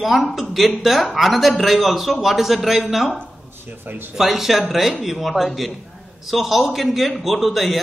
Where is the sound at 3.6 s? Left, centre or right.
Right.